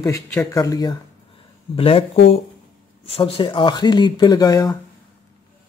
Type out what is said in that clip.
पे चेक कर लिया, ब्लैक को सबसे आखिरी लीड पे लगाया।